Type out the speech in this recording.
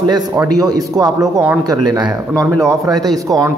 Audio, इसको आप लोगों को ऑन कर लेना है। नॉर्मली ऑफ रहता है, इसको ऑन।